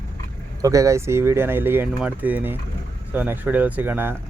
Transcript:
Okay guys, ಈ ವಿಡಿಯೋನ ಇಲ್ಲಿಗೆ ಎಂಡ್ ಮಾಡ್ತಿದ್ದೀನಿ. ಸೊ ನೆಕ್ಸ್ಟ್ ವಿಡಿಯೋದಲ್ಲಿ ಸಿಗೋಣ.